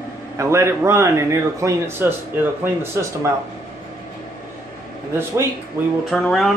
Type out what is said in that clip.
And let it run, and it'll clean the system out. And this week we will turn around.